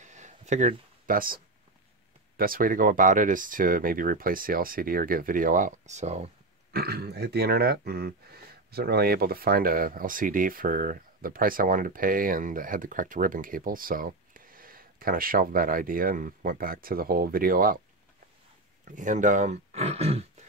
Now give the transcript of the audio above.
I figured best way to go about it is to maybe replace the LCD or get video out. So I hit the internet and wasn't really able to find a LCD for the price I wanted to pay and that had the correct ribbon cable, so kind of shelved that idea and went back to the whole video out. And